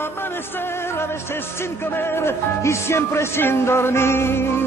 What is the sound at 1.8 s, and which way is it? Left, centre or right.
Music, left.